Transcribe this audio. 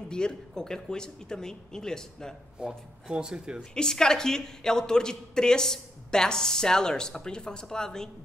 Qualquer coisa e também inglês, né? Óbvio. Com certeza. Esse cara aqui é autor de 3 best-sellers. Aprende a falar essa palavra, hein?